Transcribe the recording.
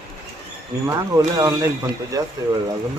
मी मागवलं ऑनलाईन, पण तो जास्त वेळ लागेल.